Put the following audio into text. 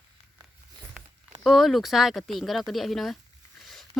โอ้ยลูกชายกะติ่งก็ดอกกระเดียพี่น้องเอ้ย.